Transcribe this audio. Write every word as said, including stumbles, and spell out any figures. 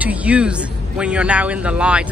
To use when you're now in the light.